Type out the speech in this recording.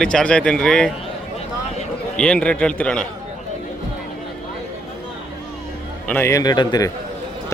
Charge ಆಯ್ತೇನ್ರಿ? ಏನು rate ಹೇಳ್ತೀರಣ್ಣ? ಅಣ್ಣ, ಏನು ರೇಟ್ ಅಂತೀರಿ?